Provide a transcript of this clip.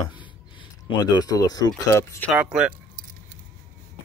One of those little fruit cups, chocolate.